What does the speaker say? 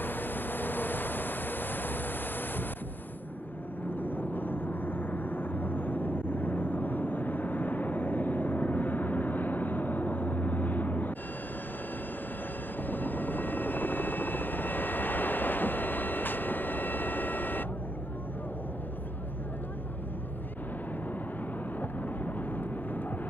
(no speech)